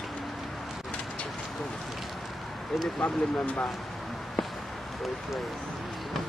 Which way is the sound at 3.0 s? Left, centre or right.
Left.